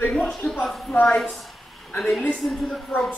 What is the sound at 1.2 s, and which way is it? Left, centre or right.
A woman's voice, centre.